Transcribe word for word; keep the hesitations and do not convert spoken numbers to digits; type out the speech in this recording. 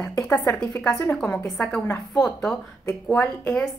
Esta certificación es como que saca una foto de cuál es.